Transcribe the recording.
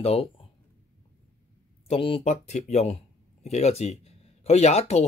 到東北貼用呢幾個字，佢有一套。